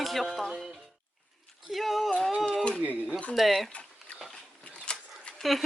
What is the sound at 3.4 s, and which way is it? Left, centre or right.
Speech, centre.